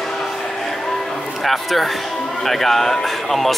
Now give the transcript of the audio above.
After I got almost